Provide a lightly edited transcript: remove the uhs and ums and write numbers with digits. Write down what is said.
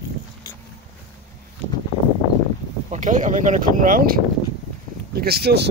Okay, and we're going to come round. You can still